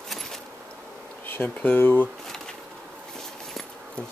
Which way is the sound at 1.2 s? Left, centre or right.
Left.